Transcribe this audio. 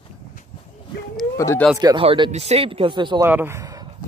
But it does get harder to see because there's a lot of